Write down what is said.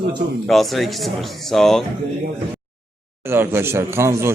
Galatasaray 2-0. Sağ ol. Evet arkadaşlar, kanalımıza